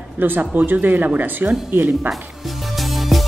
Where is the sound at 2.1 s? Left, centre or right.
Centre.